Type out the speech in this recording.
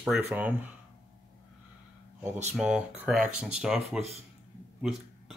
Spray foam. All the small cracks and stuff with